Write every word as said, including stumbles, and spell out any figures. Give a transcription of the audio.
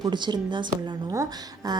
பிடிச்சிருந்து தான் சொல்லணும்.